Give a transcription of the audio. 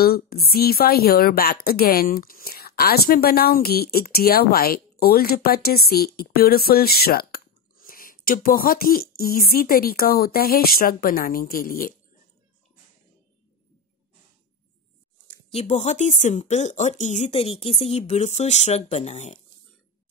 Ziva here back again. आज मैं बनाऊंगी एक DIY old दुपट्टे से एक ब्यूटीफुल श्रग, जो बहुत ही इजी तरीका होता है श्रग बनाने के लिए। ये बहुत ही सिंपल और इजी तरीके से ये ब्यूटीफुल श्रग बना है।